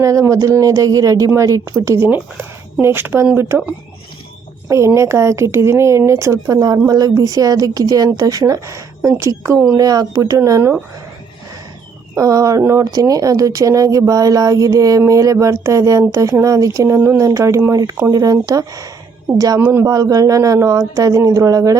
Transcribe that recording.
ಮೊದಲನೇದಾಗಿ ರೆಡಿ ಮಾಡಿ ಇಟ್ಬಿಟ್ಟಿದ್ದೀನಿ. ನೆಕ್ಸ್ಟ್ ಬಂದುಬಿಟ್ಟು ಎಣ್ಣೆ ಕಾಯೋಕೆ ಇಟ್ಟಿದ್ದೀನಿ. ಎಣ್ಣೆ ಸ್ವಲ್ಪ ನಾರ್ಮಲಾಗಿ ಬಿಸಿ ಅದಕ್ಕಿದೆ ಅಂದ ತಕ್ಷಣ ಒಂದು ಚಿಕ್ಕ ಉಂಡೆ ಹಾಕ್ಬಿಟ್ಟು ನಾನು ನೋಡ್ತೀನಿ. ಅದು ಚೆನ್ನಾಗಿ ಬಾಯ್ಲ್ ಆಗಿದೆ, ಮೇಲೆ ಬರ್ತಾಯಿದೆ ಅಂದ ತಕ್ಷಣ ಅದಕ್ಕೆ ನಾನು ರೆಡಿ ಮಾಡಿ ಇಟ್ಕೊಂಡಿರೋಂಥ ಜಾಮೂನ್ ಬಾಲ್ಗಳನ್ನ ನಾನು ಹಾಕ್ತಾಯಿದ್ದೀನಿ ಇದರೊಳಗಡೆ.